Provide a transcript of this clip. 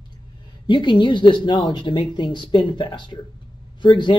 You can use this knowledge to make things spin faster. For example,